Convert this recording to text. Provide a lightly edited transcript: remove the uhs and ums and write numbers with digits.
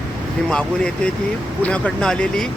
ही मागून येते ती पुण्याकडनं आलेली.